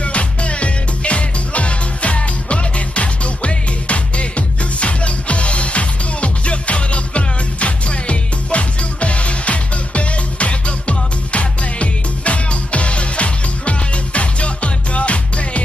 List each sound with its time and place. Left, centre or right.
0.0 s music: left